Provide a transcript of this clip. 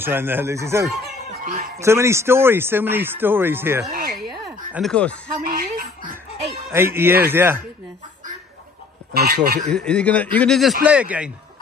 Shine there, Lucy. So many stories, so many stories here. Oh, yeah. And of course, How many years? 8. 8 years, yeah. Goodness. And of course, you're gonna display again?